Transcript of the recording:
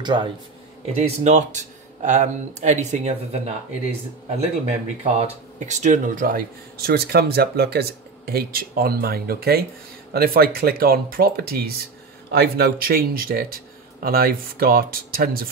Drive. It is not anything other than that. It is a little memory card, external drive. So it comes up, look, as H on mine, okay? And if I click on properties, I've now changed it and I've got tons of